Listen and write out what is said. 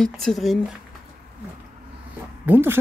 Drin. Wunderschön.